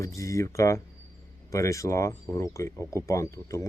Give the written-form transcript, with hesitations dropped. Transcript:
Авдіївка перейшла в руки окупанту. Тому